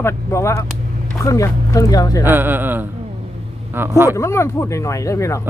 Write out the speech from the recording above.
บอกว่าเครื่องเดียวเครื่องเดียวเสร็จ เออเออเออเอา พูดมันพูดหน่อยๆได้พี่น้อง